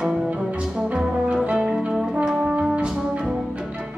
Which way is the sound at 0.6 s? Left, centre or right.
Centre.